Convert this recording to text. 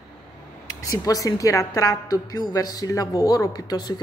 Si può sentire attratto più verso il lavoro piuttosto che